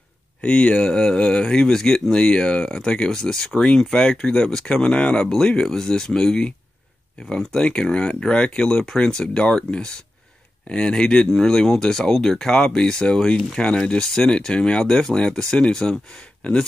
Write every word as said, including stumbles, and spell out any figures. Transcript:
He, uh, uh, he was getting the, uh, I think it was the Scream Factory that was coming out. I believe it was this movie, if I'm thinking right, Dracula, Prince of Darkness. And he didn't really want this older copy, so he kinda just sent it to me. I'll definitely have to send him some. And this